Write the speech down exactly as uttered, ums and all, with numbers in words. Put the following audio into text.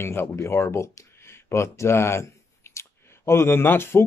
That would be horrible. But uh, other than that, folks.